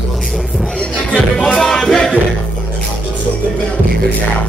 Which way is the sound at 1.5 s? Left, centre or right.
Centre.